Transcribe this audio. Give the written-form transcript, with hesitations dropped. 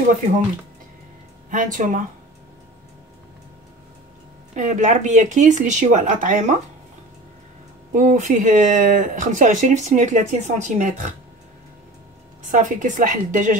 فيهم ها نتوما بالعربية كيس لشواء الأطعمة، وفيه 25 في 38 سنتيمتر. صافي كيصلح للدجاج.